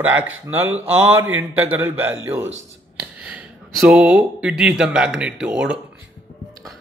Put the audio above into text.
Fractional or integral values. So it is the magnitude.